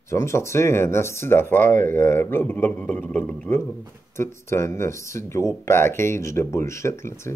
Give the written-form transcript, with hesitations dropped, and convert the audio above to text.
Tu vas me sortir un asti d'affaires, blablabla, tout un asti de gros package de bullshit, là, tu sais.